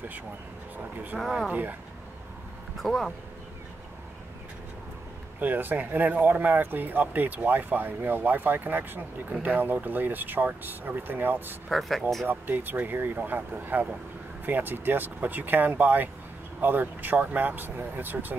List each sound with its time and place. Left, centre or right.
1.5 s speech: right
2.8 s speech: centre
5.4 s speech: right